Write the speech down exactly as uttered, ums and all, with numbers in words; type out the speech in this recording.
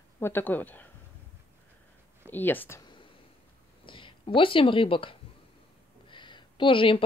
Вот такой вот. Ест. Восемь рыбок. Тоже им.